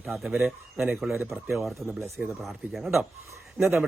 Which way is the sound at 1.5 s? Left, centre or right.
Centre.